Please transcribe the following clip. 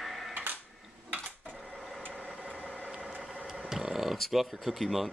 Let's go after Cookie Monk.